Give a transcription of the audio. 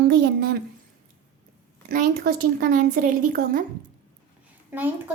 என்ன? Ninth கொஸ்டினுக்கான answer எழுதிக்கோங்க. Ninth.